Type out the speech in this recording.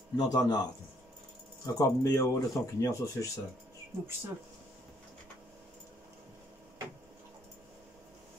Não dá nada. Ao cabo de meia hora estão 500 ou 600. Não percebo.